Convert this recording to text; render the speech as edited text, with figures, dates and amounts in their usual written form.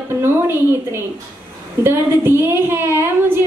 अपनों ने ही इतने दर्द दिए हैं मुझे।